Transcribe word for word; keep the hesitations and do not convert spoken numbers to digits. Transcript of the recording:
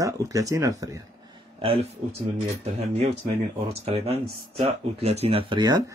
وثلاثين ألف ريال، ألف وثمنمية درهم، مية وثمانين اورو تقريبا، ستة وثلاثين ألف ريال.